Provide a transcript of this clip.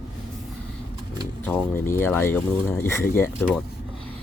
ช่องในนี้อะไรก็ไม่รู้นะเยอะแยะไปหมด